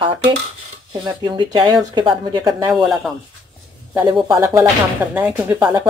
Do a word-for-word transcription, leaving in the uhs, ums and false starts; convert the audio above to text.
खा के फिर मैं पीऊँगी चाय और उसके बाद मुझे करना है वो वाला काम। पहले वो पालक वाला काम करना है क्योंकि पालक।